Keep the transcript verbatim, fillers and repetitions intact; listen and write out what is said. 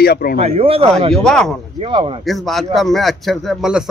हाँ, युवा तो होना चाहिए, हाँ, युवा होना चाहिए। युवा होना चाहिए। इस बात का मैं अच्छे से मतलब।